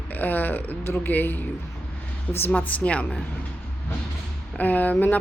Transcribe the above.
Drugiej wzmacniamy. My na